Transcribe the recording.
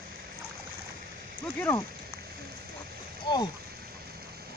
Look at him. Oh.